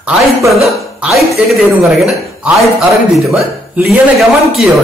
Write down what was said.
ආයිත් බලලා ආයිත් ඒක තේරුම් අරගෙන ආයිත් අර විදිහටම ලියන ගමන් කියවන්න.